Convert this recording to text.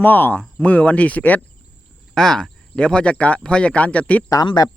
มื้อวันที่ 11 เดี๋ยวพ่อใหญ่การจะติดตามแบบ